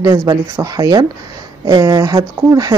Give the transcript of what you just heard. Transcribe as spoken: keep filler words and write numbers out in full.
بالنسبة لك صحيا آه هتكون.